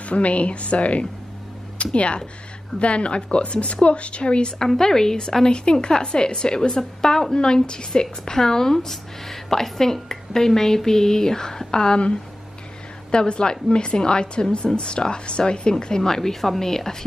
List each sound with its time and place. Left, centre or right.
0.1 s a woman's voice: left
4.6 s speech: centre
6.7 s a woman's voice: centre
7.3 s speech: left
13.1 s a woman's voice: left; by 16.9 s centre